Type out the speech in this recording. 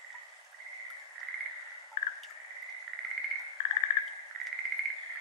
(no speech)